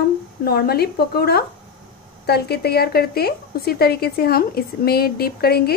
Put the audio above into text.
हम नॉर्मली पकौड़ा तल के तैयार करते हैं उसी तरीके से हम इसमें डिप करेंगे।